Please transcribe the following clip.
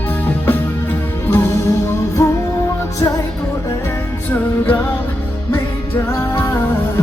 กลัวหัวใจตัวเองจะรับไม่ได้